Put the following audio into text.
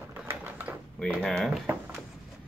We have.